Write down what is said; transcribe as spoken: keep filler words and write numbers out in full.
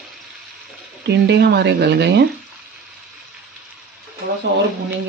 टिंडे हमारे गल गए हैं, थोड़ा सा और भूनेंगे।